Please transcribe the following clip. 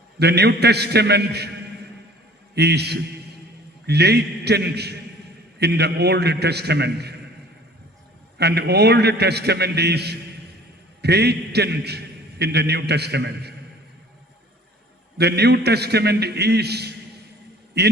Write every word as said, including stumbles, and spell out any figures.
The New Testament is latent in the Old Testament, and Old Testament is patent in the New Testament. The New Testament is.